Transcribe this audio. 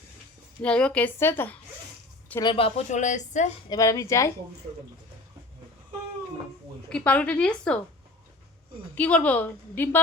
যাই হোক, এসছে তা ছেলের বাপও চলে এসছে। এবার আমি যাই। কি পাউরুটি নিয়ে এসছো? কি করবো? ডিম।